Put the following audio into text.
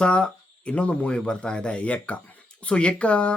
ಇನ್ನೊಂದು ಮೂವಿ ಬರ್ತಾ ಇದೆ, ಎಕ್ಕ. ಸೊ ಎಕ್ಕ.